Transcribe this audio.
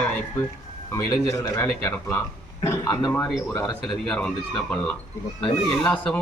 வாய்ப்பு, நம்ம இளைஞர்களை வேலைக்கு அனுப்பலாம். அந்த மாதிரி ஒரு அரசியல் அதிகாரம் வந்துச்சுன்னா பண்ணலாம். அது மாதிரி எல்லா சமூக.